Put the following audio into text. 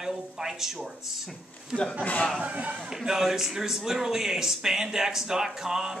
Old bike shorts. No, there's literally a spandex.com.